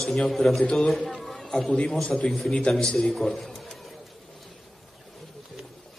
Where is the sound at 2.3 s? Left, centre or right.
Centre.